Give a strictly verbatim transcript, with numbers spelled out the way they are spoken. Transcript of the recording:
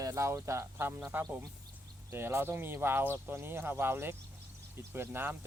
เราจะทำนะครับผม แต่เราต้องมีวาล์วตัวนี้ครับวาล์วเล็ก ปิดเปิดน้ำ